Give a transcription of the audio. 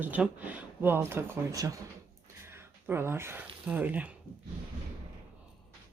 Bu alta koyacağım. Buralar böyle.